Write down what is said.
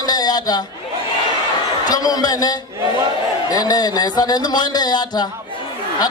Mũendee ata? Tyo mũmbene? Nendee nesa, nenyu mũendee ata?